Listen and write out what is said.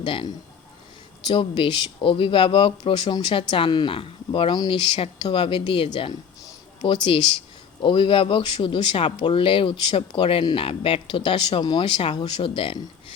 দেন। 24, অভিভাবক প্রশংসা চান না, বরং নিঃস্বার্থভাবে দিয়ে যান। 25, অভিভাবক শুধু সাফল্যের উৎসব করেন না, ব্যর্থতার সময় সাহসও দেন।